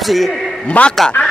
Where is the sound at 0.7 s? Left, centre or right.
Left.